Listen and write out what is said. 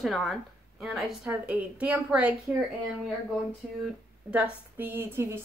On, and I just have a damp rag here, and we are going to dust the TV.